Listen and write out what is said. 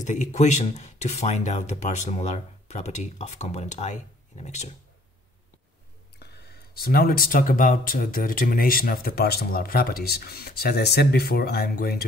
The equation to find out the partial molar property of component I in a mixture. So now let's talk about the determination of the partial molar properties. So as I said before, I am going to